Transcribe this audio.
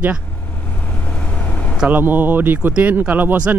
Ya. Kalau mau diikutin, kalau bosan.